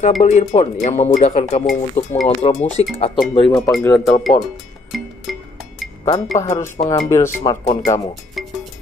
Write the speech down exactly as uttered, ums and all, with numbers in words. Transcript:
Kabel earphone yang memudahkan kamu untuk mengontrol musik atau menerima panggilan telepon tanpa harus mengambil smartphone kamu.